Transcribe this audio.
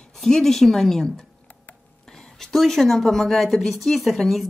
Следующий момент. Что еще нам помогает обрести и сохранить